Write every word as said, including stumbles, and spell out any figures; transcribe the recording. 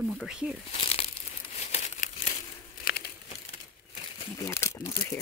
Them over here. Maybe I put them over here.